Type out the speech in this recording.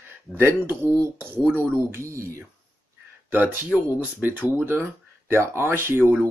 Dendrochronologie, Datierungsmethode der Archäologie.